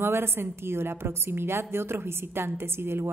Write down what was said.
No haber sentido la proximidad de otros visitantes y del